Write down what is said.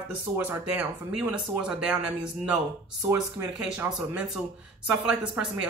The swords are down. For me, when the swords are down, that means no. Swords communication, also mental. So I feel like this person may have